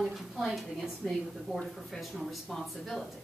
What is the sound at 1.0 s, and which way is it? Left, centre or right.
Speech, centre.